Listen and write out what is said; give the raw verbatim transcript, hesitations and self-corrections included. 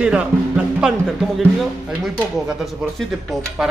Era Black Panther, ¿cómo querido? Hay muy poco catorce por siete para.